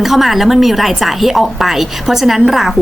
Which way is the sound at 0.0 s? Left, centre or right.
Centre.